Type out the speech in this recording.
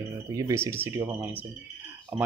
तो ये basicity of amines है।